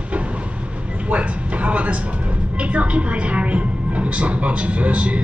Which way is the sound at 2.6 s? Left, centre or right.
Right.